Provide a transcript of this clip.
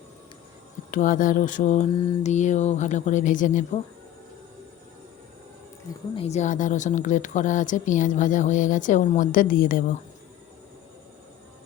একটু আদা রসুন দিয়েও ভালো করে ভেজে নেব। দেখুন, এই যে আদা রসুন গ্রেট করা আছে, পেঁয়াজ ভাজা হয়ে গেছে, ওর মধ্যে দিয়ে দেব।